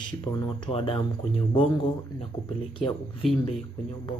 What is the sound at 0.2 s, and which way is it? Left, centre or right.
Speech, centre.